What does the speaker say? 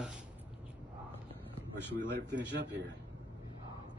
Or should we let it finish up here?